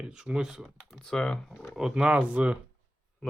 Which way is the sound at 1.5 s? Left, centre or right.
Centre.